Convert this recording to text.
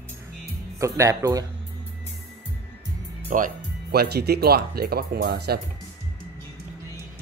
Cực đẹp luôn nha. Rồi, quay chi tiết loa để các bác cùng xem.